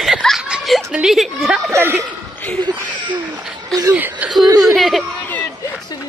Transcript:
Dali, dali.